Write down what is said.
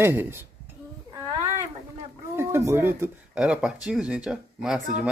Reis? Ai, mas minha blusa. Molhou tudo. Ela partindo, gente, ó. Massa demais.